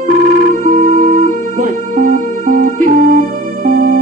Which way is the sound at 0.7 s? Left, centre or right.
Right.